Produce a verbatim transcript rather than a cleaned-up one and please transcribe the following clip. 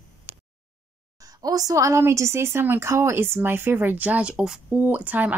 Also, allow me to say Simon Cowell is my favorite judge of all time.